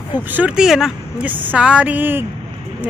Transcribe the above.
खूबसूरती है ना, ये सारी।